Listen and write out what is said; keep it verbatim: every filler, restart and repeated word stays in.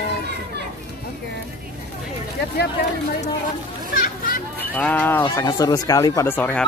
Oke. Siap-siap ya, lima lima orang. Wow, sangat seru sekali pada sore hari.